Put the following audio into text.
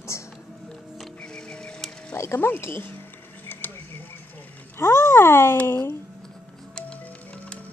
Like a monkey. Hi!